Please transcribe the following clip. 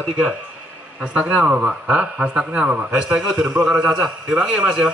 3. Hashtagnya apa, Pak? Hah? Hashtagnya apa, Pak? Hashtagnya dirembuk karo Caca. Diwangi ya, Mas ya.